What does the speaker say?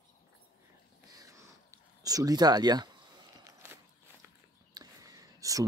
Sull'Italia?